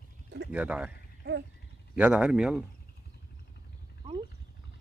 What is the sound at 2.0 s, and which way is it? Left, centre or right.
Speech, centre.